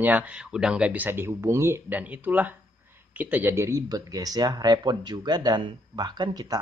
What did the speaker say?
Udah nggak bisa dihubungi, dan itulah kita jadi ribet guys ya, repot juga, dan bahkan kita